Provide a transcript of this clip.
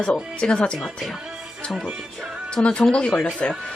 찍은 사진 같아요. 정국이. 저는 정국이 걸렸어요.